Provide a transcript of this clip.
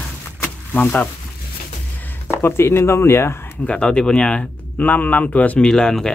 Mantap. Seperti ini teman ya, nggak tahu tipenya 6629 kayak.